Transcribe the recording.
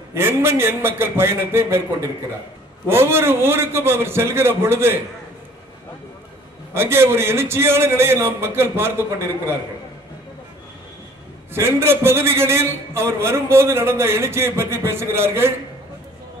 எண்மண் எண் மக்கள் பயணத்தை மேற்கொண்டிருக்கிறார். ஒவ்வொரு ஊருக்கும் அவர் செல்கிற பொழுது அங்கே ஒரு எழுச்சியான நிலையை நாம் மக்கள் பார்த்துக் கொண்டிருக்கிறார்கள். சென்ற பகுதிகளில் அவர் வரும்போது நடந்த எழுச்சியை பற்றி பேசுகிறார்கள்.